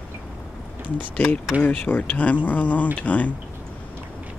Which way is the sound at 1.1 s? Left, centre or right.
Left.